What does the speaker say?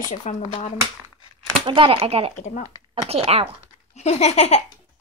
Push it from the bottom. I got it. I got it. Get them out. Okay, ow.